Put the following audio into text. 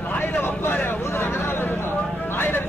வாயில வப்பாரு. வாயில.